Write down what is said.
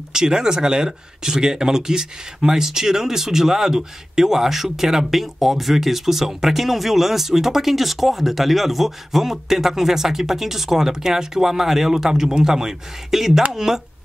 Tirando essa galera, que isso aqui é maluquice, mas tirando isso de lado, eu acho que era bem óbvio que a expulsão. Pra quem não viu o lance, ou então pra quem discorda, tá ligado? Vamos tentar conversar aqui pra quem discorda, pra quem acha que o amarelo tava de bom tamanho. Ele dá uma.